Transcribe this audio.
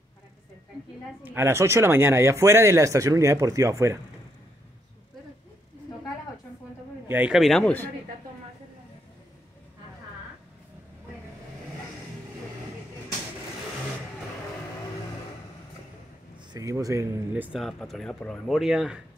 Para que estén tranquilas y A las 8 de la mañana, allá afuera de la estación Unidad Deportiva, afuera. Toca a las 8 en punto. Y ahí caminamos. Ahorita tomas el Ajá. Bueno, Seguimos en esta patroneada por la memoria.